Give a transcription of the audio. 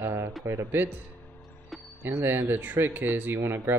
quite a bit. And then the trick is you want to grab